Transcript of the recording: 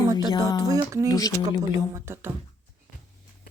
Я да, твоя книжечка дуже люблю. поламата, та.